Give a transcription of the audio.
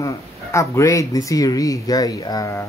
Upgrade ni Siri, guy.